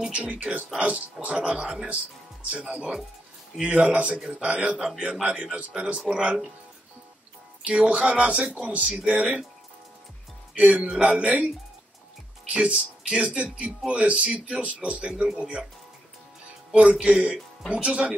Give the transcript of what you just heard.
Mucho y que estás, ojalá ganes, senador, y a la secretaria también, Marina Pérez Corral, que ojalá se considere en la ley que este tipo de sitios los tenga el gobierno, porque muchos animales.